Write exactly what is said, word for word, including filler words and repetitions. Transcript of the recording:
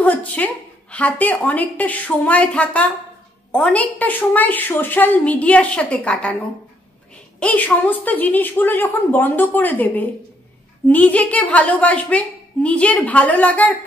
হচ্ছে হাতে অনেকটা সময় থাকা, অনেকটা সময় সোশ্যাল মিডিয়ার সাথে কাটানো। এই সমস্ত জিনিসগুলো যখন বন্ধ করে দেবে, নিজেকে ভালোবাসবে, নিজের ভালো লাগার।